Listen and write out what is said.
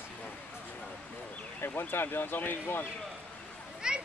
Hey, one time, Dylan. It's only one.